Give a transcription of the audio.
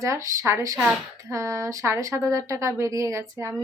7,500 টাকা বেরিয়ে গেছে। আমি।